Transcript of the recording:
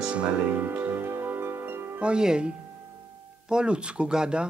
Maleńki. Ojej, po ludzku gada.